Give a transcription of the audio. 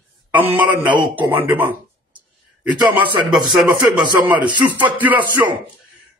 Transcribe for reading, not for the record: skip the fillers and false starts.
Amara na au commandement. Et toi, ma Sadiba fe gbansan mare, surfacturation.